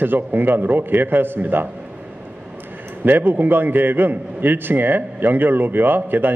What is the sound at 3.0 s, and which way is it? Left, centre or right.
A man's voice, right.